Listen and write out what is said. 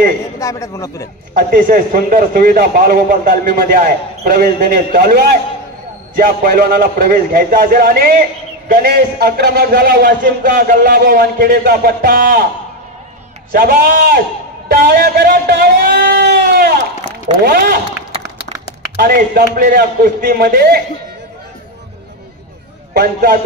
10 मिनिटात फोन लावतो तुला. अतिशय सुंदर सुविधा बालगोपाल तालमीमध्ये आहे. प्रवेश देणे चालू आहे. ज्या पैलवानाला प्रवेश घ्यायचा असेल. आणि गणेश आक्रमक झाला, वाशिमचा गल्लाबा वानखेडेचा पट्टा. शाबास, टाळ्या करा टाळ्या, वा. आणि संपलेल्या कुस्तीमध्ये पंचाचं.